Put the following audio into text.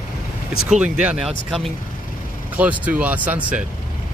It's cooling down now. It's coming close to sunset.